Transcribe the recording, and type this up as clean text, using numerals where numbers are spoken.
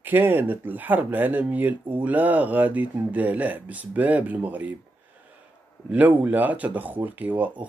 كانت الحرب العالمية الأولى غادي تندلع بسبب المغرب لولا تدخل قوى.